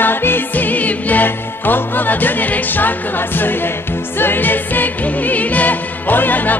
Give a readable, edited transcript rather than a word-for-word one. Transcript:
Bizimle kol kola dönerek şarkılar söyle, söyle sevgiyle o yana.